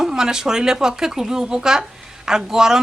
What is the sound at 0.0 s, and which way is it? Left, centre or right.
A woman's voice, centre.